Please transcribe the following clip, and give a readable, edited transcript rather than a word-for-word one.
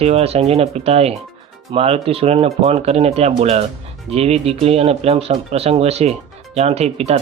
સંજયના પિતાએ મારુતિ સુરેનને ફોન કરીને ત્યાં બોલાવ્યો. જેવી દીકરી અને પ્રેમ પ્રસંગ વિશે જાણ થઈ, પિતા.